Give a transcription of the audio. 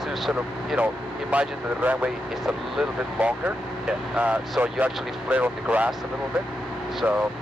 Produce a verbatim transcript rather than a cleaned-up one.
To sort of, you know, imagine the runway is a little bit longer. Yeah. Uh, so you actually flare on the grass a little bit. So.